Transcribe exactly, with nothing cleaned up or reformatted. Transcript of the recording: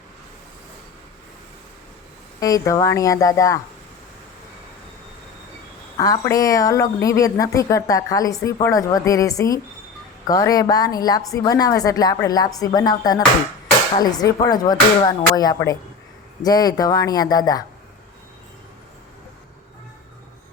જય ધવાણિયા દાદા. આપણે અલગ નિવેદ નથી કરતા, ખાલી શ્રીફળ જ વધેરે સી. ઘરે બાની લાપસી બનાવે છે એટલે આપણે લાપસી બનાવતા નથી, ખાલી શ્રીફળ જ વધેરવાનું હોય આપણે. જય ધવાણિયા દાદા.